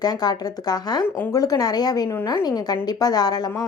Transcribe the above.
காட்டுறதுக்காக. உங்களுக்கு நிறையா வேணும்னா நீங்கள் கண்டிப்பாக தாராளமாக.